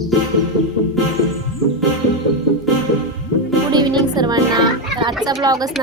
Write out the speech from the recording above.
Good evening सर्वांना. तर आजचा ब्लॉग असणार.